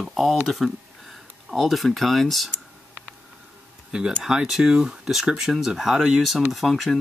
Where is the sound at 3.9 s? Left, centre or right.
Centre.